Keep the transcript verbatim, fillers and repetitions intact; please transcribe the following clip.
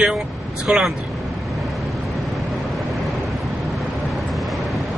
Się z Holandii.